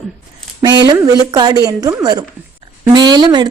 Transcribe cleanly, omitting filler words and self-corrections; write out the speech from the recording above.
மேலும் விழுக்காடு என்றும் வரும். மேலும்.